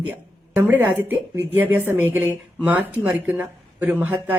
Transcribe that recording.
നമ്മുടെ രാജ്യത്തെ വിദ്യാഭ്യാസ മേഖലയെ മാറ്റിമറിക്കുന്ന ഒരു മഹത്തായ.